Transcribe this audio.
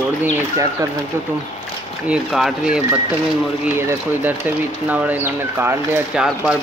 छोड़ दी, ये चेक कर सकते हो तुम, ये काट रही है बदतमीज मुर्गी। ये देखो इधर से भी इतना बड़ा इन्होंने काट लिया, चार पार।